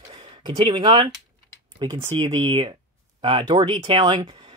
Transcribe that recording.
Continuing on, we can see the door detailing.